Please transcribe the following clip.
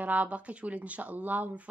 باقي تولد ان شاء الله.